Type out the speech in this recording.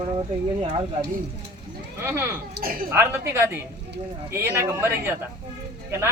પણ હવે તો એની હાર ગાધી. હાર નથી ખાધી, એ એના ગમમાં રહી જતા કે ના.